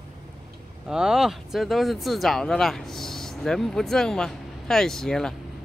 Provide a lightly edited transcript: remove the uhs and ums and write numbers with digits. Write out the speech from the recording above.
哦，这都是自找的了，人不正吗？太邪了。